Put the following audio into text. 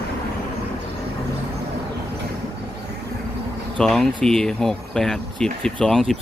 2 4 6 8 10 12 10